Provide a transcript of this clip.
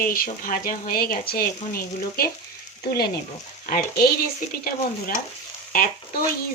এইসব ভাজা হয়ে গেছে, এখন এগুলোকে তুলে নেব। আর এই রেসিপিটা বন্ধুরা এত।